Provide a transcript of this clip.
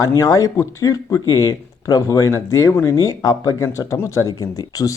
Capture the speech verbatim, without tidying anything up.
అన్యాయపు తీర్పుకే ప్రభువైన దేవునిని అప్పగించటము జరిగింది. చూసి.